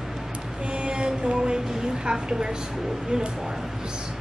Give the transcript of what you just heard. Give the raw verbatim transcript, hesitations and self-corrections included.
In Norway, do you have to wear school uniforms?